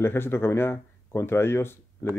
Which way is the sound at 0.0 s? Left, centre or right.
Left.